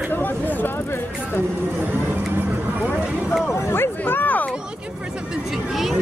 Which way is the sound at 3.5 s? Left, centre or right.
Left.